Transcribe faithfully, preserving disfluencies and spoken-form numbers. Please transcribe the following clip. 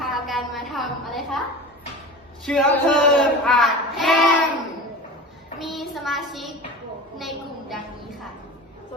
พากันมาทำอะไรคะ เชื้อเพลิงอัดแห้ง มีสมาชิกในกลุ่มดังนี้ค่ะ